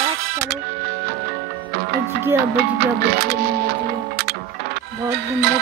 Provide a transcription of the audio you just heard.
चलो बच गया बच गया बच गया, मैं बच गया। बहुत गंदा।